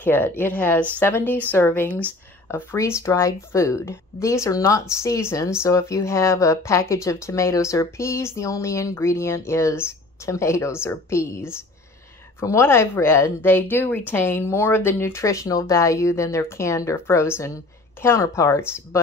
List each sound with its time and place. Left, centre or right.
0.0 s speech: centre